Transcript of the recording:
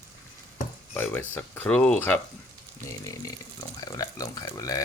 ปล่อยไว้สักครู่ครับ นี่นี่นี่ลงไข่ไว้แล้ว ลงไข่ไว้แล้